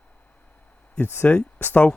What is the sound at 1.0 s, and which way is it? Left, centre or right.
Speech, left.